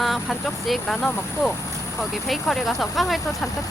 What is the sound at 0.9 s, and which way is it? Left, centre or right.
Speech, left.